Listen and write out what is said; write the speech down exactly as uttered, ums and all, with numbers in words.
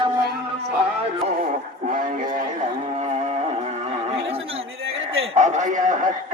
ఆరో మంగళం అభయహస్త.